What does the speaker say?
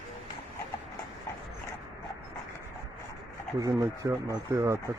Kuzima kia na terata.